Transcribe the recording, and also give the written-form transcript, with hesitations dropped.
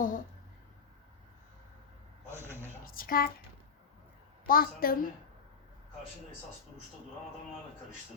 Baydemir, Çıkar. Battım. Karşında esas duruşta duran adamlarla karıştırdın.